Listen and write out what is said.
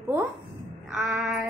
আর।